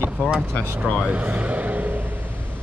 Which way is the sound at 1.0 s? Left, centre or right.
Right.